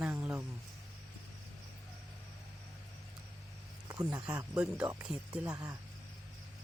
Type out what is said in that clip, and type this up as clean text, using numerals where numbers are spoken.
นางลม พุ่นนะคะเบิ่งดอกเห็ดติล่ะค่ะ